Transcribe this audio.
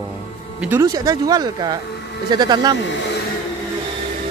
Bintulu sik ada jual kak? Sik ada tanam.